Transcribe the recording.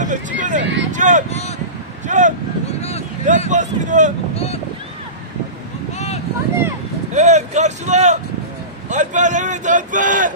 Çık öne. Çık. Çık. Yap baskını. Evet, karşıla. Alper, evet Alper.